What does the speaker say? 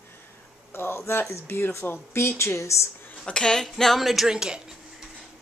Oh, that is beautiful. Beaches. Okay, now I'm going to drink it.